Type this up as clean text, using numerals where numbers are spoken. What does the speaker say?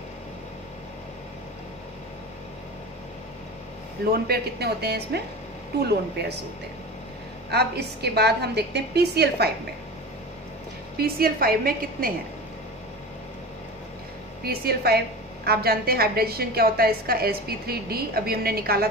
Lone pair कितने होते हैं इसमें? 2 लोन पेयर्स होते हैं। अब इसके बाद हम देखते हैं PCl5 में। PCl5 में कितने हैं? PCl5 आप जानते हैं हाइब्रिडाइजेशन क्या होता है इसका, sp3d अभी हमने निकाला।